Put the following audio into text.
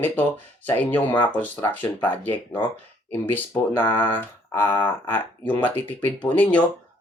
Nito sa inyong mga construction project, no? Imbis po na yung matitipid po ninyo,